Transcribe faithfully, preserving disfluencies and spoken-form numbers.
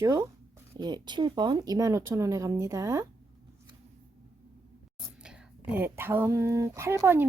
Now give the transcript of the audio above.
예, 칠 번 이만 오천 원에 갑니다. 네, 다음 팔 번입니다.